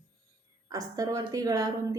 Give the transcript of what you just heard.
अस्तरवरती गळा रुंदी.